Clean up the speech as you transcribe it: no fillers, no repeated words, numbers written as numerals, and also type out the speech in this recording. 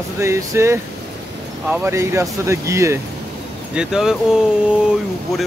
রাস্তাতে এসে আবার এই রাস্তাতে গিয়ে যেতে হবে ওই উপরে।